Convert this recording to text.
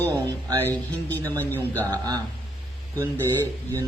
Ay hindi naman yung GAA, kundi yun.